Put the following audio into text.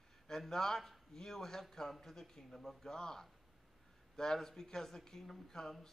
And not you have come to the kingdom of God. That is because the kingdom comes.